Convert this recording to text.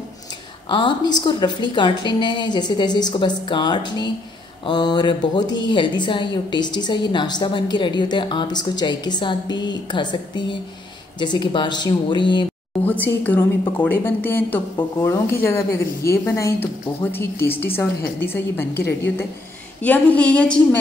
आपने इसको रफली काट लेना है, जैसे तैसे इसको बस काट लें और बहुत ही हेल्दी सा ये टेस्टी सा ये नाश्ता बन के रेडी होता है। आप इसको चाय के साथ भी खा सकते हैं, जैसे कि बारिशें हो रही हैं, बहुत से घरों में पकौड़े बनते हैं, तो पकौड़ों की जगह पे अगर ये बनाएं तो बहुत ही टेस्टी सा और हेल्दी सा ये बन के रेडी होता है। या भी ले जी।